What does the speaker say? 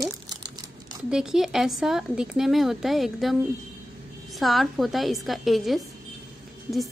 तो देखिए ऐसा दिखने में होता है, एकदम शार्प होता है इसका एजेस।